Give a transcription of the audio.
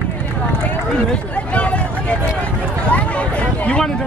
You wanted to.